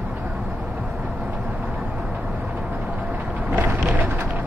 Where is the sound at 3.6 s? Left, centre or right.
Right.